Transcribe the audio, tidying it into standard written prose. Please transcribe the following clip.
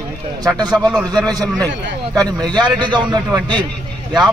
చట్టసభల్లో రిజర్వేషన్లు ఉన్నాయి, కానీ మెజారిటీగా ఉన్నటువంటి